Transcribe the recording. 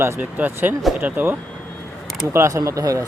আসবে, দেখতে পাচ্ছেন এটা তো মুকুল আসার মতো হয়ে গেছে।